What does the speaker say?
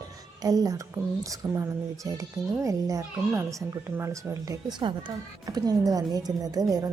എല്ലാവർക്കും സുഖമാണെന്ന് വിചാരിക്കുന്നു. എല്ലാവർക്കും മാളൂസ് ആൻഡ് കുട്ടി മാളൂസ് വേൾഡിലേക്ക് സ്വാഗതം. അപ്പോൾ ഞാൻ ഇന്ന് വന്നിരിക്കുന്നത് വേറെ